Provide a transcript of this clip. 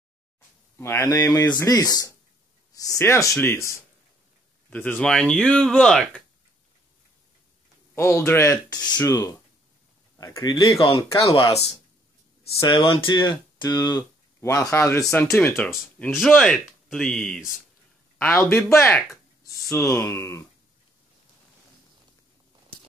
My name is Liss, Serge Liss. This is my new work, Old Red Shoe. Acrylic on canvas, 70 to 100 centimeters. Enjoy it, please. I'll be back soon.